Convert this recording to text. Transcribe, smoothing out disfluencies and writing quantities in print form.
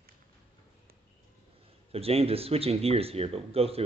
So James is switching gears here, but we'll go through